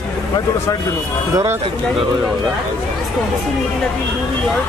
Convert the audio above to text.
भाई थोड़ा साइड दे। दरवाजा। Courtesy meeting that we'll do, we'll all.